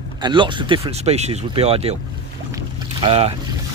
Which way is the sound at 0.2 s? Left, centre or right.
Centre.